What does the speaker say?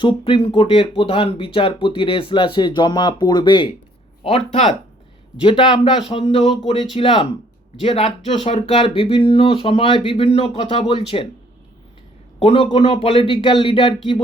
Supreme কোর্টের প্রধান বিচারপতির এজলাসে জমা পড়বে। অর্থাৎ যেটা আমরা সন্দেহ করেছিলাম যে রাজ্য সরকার বিভিন্ন সময় বিভিন্ন কথা বলছেন, কোনো কোনো পলিটিক্যাল লিডার কি।